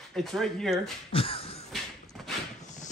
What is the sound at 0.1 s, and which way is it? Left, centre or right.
Speech, centre.